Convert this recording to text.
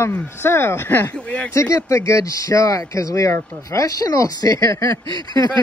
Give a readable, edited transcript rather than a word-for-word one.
So, to get the good shot, because we are professionals here.